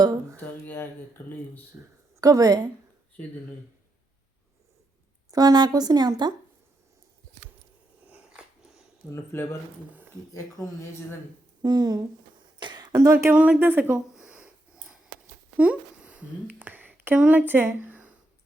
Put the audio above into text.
আমি তো আগে আগে একটা লই হচ্ছি। কবে? সেদিন ওই। তোমার না করছি নি আনতা? মানে ফ্লেভার কি একরকম নিয়েছে জানি। হুম, তোমার কেমন লাগতেছে কো? হুম। হুম। কেমন লাগছে?